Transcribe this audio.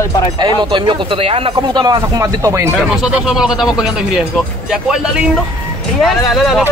El motor mío que ustedes andan, ¿cómo ustedes me van a sacar un maldito 20? Pero nosotros somos los que estamos cogiendo el riesgo. ¿Te acuerdas, lindo? Dale, dale, dale.